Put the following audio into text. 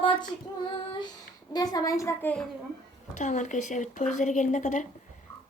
Çıkmış. Gençler, ben 2 dakikaya geliyorum. Tamam arkadaşlar, evet, polisleri gelene kadar.